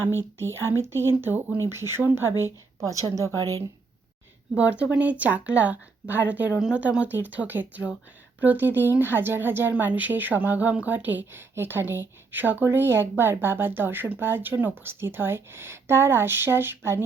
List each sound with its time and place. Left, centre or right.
0.0 s speech: right
2.8 s a woman's voice: right
4.5 s speech: centre